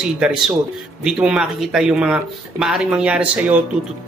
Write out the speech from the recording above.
See the result. Dito mo makikita yung mga maaring mangyari sa iyo 2 to